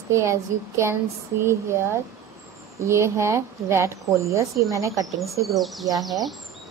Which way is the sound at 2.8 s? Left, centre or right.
Right.